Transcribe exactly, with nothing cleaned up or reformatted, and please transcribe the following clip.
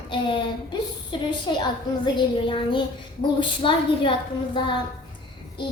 E, bir sürü şey aklımıza geliyor, yani buluşlar geliyor aklımıza.